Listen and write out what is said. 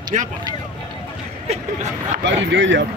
Ni hapa. Bali ndio hii hapa.